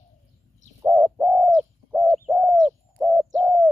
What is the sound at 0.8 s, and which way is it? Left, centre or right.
Bird, centre.